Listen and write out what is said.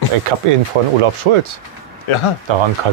Ich hab ihn von Olaf Scholz. Ja. Daran.